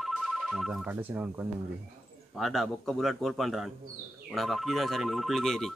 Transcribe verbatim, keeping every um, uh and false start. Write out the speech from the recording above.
மச்சான் கடைசி நான் கொஞ்சம் இரு. வாடா பொக்க புல்லட் கோல் பண்ணுறான். உனக்கு பப்ஜி தான் சரி, நீ வீட்டுலக்கே ஏறி.